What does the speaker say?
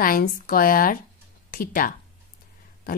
Sine square theta.